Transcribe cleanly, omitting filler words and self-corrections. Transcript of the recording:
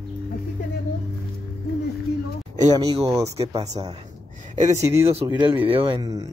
Aquí tenemos un estilo. Hey amigos, ¿qué pasa? He decidido subir el video en